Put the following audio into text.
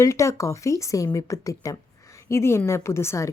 Filter coffee சேமிப்பு திட்டம். இது என்ன புதுசாக?